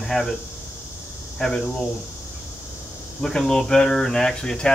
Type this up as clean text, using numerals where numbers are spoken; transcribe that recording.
Have it a little looking a little better and actually attach.